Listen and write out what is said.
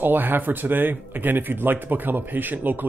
All I have for today. Again, if you'd like to become a patient locally